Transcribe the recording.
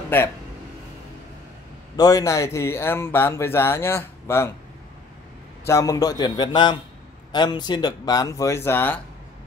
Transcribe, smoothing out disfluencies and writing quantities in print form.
Đẹp. Đôi này thì em bán với giá nhá. Vâng. Chào mừng đội tuyển Việt Nam. Em xin được bán với giá.